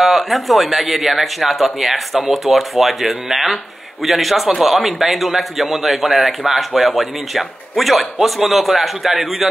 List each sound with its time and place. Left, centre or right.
0.0 s speech: centre